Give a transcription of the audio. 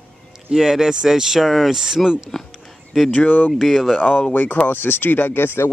Yeah, that says Sharon Smoot, the drug dealer, all the way across the street. I guess that